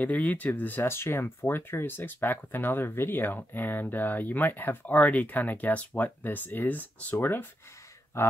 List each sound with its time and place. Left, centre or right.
0.0 s speech: left
0.8 s speech: left